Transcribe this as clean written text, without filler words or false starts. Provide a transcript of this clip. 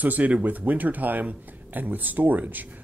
Associated with wintertime and with storage.